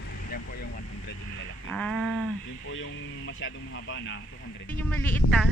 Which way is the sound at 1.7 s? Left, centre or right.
Centre.